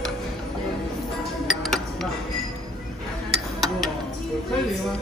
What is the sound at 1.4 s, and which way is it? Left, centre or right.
Cutlery, centre.